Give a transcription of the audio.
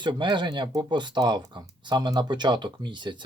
Обмеження по поставкам саме на початок місяця.